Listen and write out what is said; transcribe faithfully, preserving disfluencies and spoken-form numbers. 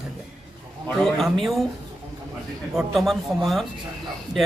থাকে। তো আমিও বৰ্তমান সময়ত।